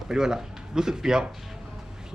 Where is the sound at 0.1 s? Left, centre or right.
Centre.